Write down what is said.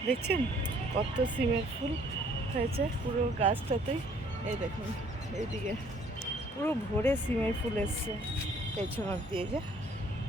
দেখছেন কত সিমের ফুল হয়েছে পুরো গাছটাতেই। এই দেখুন এইদিকে পুরো ভরে সিমের ফুল এসছে পেছন দিয়ে যে।